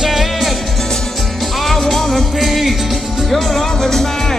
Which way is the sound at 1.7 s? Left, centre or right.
Centre.